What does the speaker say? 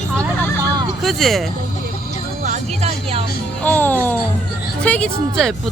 그지? 너무 예쁘고 아기자기하고. 어, 색이 진짜 예쁘다.